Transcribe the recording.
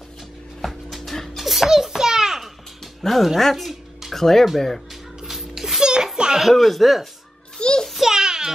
No, that's Claire Bear. Who is this? Shisha.